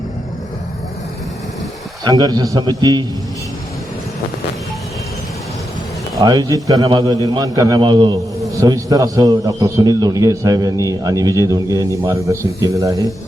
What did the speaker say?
संघर्ष समिती आयोजित करण्यामागं, निर्माण करण्यामागं सविस्तर असं डॉक्टर सुनील धोंडगे साहेब यांनी आणि विजय धोंडगे यांनी मार्गदर्शन केलेलं आहे.